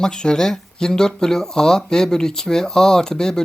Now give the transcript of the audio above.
Üzere 24 bölü A, B bölü 2 ve A artı B bölü